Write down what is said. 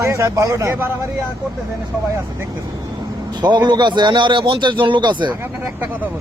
সাহেব ভালো না। কে বাড়াবাড়ি করতেছেন সবাই আছে, দেখতেছে। সব লোক আছে এনে, আর 50 জন লোক আছে। আমি আপনার একটা কথা বলি।